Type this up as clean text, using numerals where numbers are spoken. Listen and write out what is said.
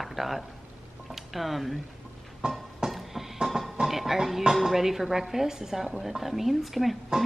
Dot. Are you ready for breakfast? Is that what that means? Come here, come